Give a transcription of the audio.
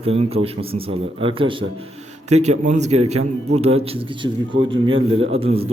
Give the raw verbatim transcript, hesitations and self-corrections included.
Kavuşmasını sağlar. Arkadaşlar, tek yapmanız gereken burada çizgi çizgi koyduğum yerlere adınızı